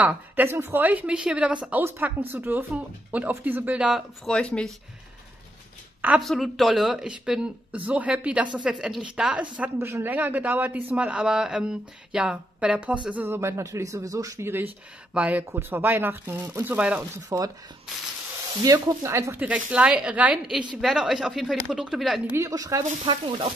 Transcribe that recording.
Deswegen freue ich mich, hier wieder was auspacken zu dürfen und auf diese Bilder freue ich mich absolut dolle. Ich bin so happy, dass das jetzt endlich da ist. Es hat ein bisschen länger gedauert diesmal, aber ja, bei der Post ist es im Moment natürlich sowieso schwierig, weil kurz vor Weihnachten und so weiter und so fort. Wir gucken einfach direkt rein. Ich werde euch auf jeden Fall die Produkte wieder in die Videobeschreibung packen und auch